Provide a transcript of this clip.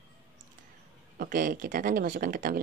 Oke, kita akan dimasukkan ke tampilan.